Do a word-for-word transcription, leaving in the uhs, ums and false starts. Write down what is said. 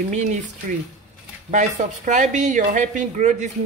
Ministry. By subscribing, you're helping grow this.